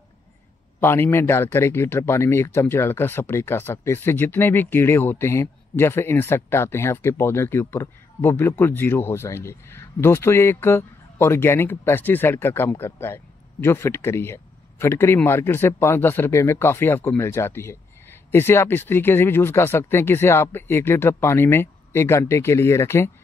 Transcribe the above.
पानी में डालकर 1 लीटर पानी में 1 चम्मच डालकर स्प्रे कर सकते हैं। इससे जितने भी कीड़े होते हैं या फिर इंसेक्ट आते हैं आपके पौधों के ऊपर, वो बिल्कुल जीरो हो जाएंगे। दोस्तों, ये एक ऑर्गेनिक पेस्टिसाइड का काम करता है जो फिटकरी है। फिटकरी मार्केट से 5-10 रुपये में काफ़ी आपको मिल जाती है। इसे आप इस तरीके से भी यूज़ कर सकते हैं कि इसे आप 1 लीटर पानी में 1 घंटे के लिए रखें।